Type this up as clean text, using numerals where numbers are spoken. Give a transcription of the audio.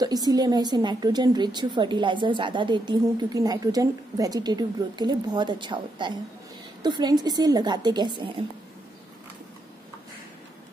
तो इसीलिए मैं इसे nitrogen rich fertiliser ज़्यादा देती हूँ, क्योंकि nitrogen vegetative growth के लिए बहुत अच्छा होता है। तो फ्रेंड्स, इसे लगाते कैसे हैं?